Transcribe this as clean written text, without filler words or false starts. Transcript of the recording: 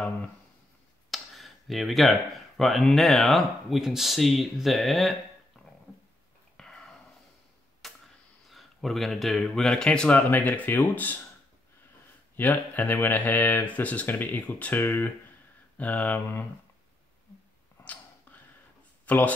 There we go. Right, and now we can see that, what are we going to do? We're going to cancel out the magnetic fields. Yeah, and then we're going to have, this is going to be equal to